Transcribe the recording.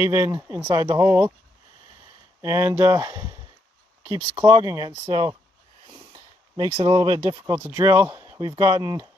In inside the hole and keeps clogging it, so makes it a little bit difficult to drill. We've gotten